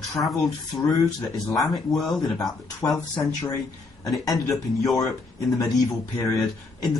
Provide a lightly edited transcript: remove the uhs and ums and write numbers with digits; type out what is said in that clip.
Travelled through to the Islamic world in about the 12th century, and it ended up in Europe in the medieval period in the